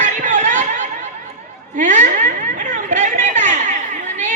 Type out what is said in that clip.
બોલો. હે? પણ સંભળાયું નહીં બા. મને.